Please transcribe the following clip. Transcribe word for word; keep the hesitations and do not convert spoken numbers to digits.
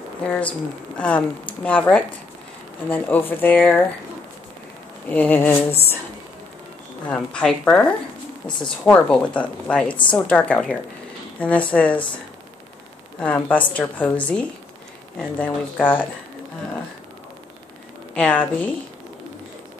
There's um, Maverick, and then over there is um, Piper. This is horrible with the light. It's so dark out here. And this is um, Buster Posey. And then we've got uh, Abby.